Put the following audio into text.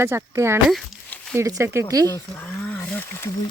ചക്കയാണ് ഇടിച്ചക്കയ്ക്ക്.